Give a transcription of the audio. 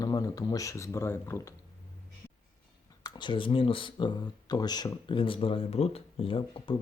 На мене, тому що збирає бруд. Через мінус того, що він збирає бруд, я купив.